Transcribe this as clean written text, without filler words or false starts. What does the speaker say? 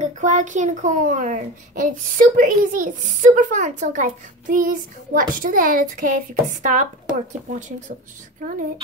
A Kawaii Cunicorn. And it's super easy, it's super fun. So guys, please watch to the end. It's okay if you can stop or keep watching. So let's just get on it.